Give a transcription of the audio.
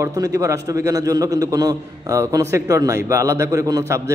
অর্থনীতি বা রাষ্ট্রবিজ্ঞানের জন্য কিন্তু কোনো সেক্টর নাই বা আলাদা করে কোনো সাবজেক্ট।